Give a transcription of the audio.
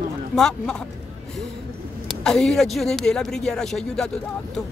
Mamma, avevi ragione te, la preghiera ci ha aiutato tanto.